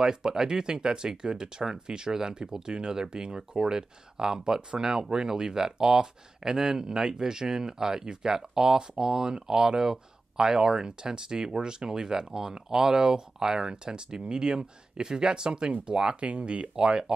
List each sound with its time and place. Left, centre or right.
0.0 s speech: right
16.2 s speech: right